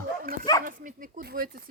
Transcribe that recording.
У нас ще на смітнику двоє.